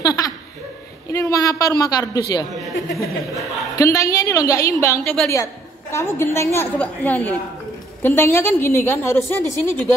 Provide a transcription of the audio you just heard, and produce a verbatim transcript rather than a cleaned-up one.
Ini rumah apa? Rumah kardus ya? Gentengnya ini loh nggak imbang. Coba lihat. Kamu gentengnya coba jangan gini. Gentengnya kan gini kan, harusnya di sini juga.